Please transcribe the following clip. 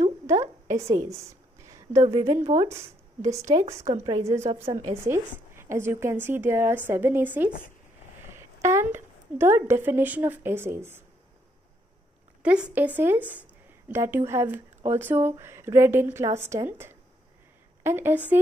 To the essays. The Vyvyan Ward's this text comprises of some essays. As you can see, there are 7 essays, and the definition of essays. This essays that you have also read in class 10th. An essay